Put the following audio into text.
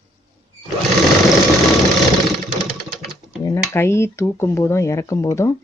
ஏன்னா கை தூக்கும் போதும் இறக்கும் போதும்.